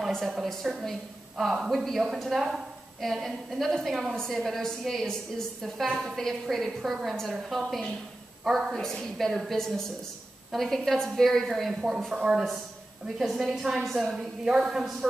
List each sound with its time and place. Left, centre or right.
0.1 s a woman's voice: centre